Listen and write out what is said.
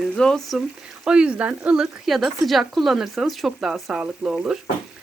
Olsun. O yüzden ılık ya da sıcak kullanırsanız çok daha sağlıklı olur.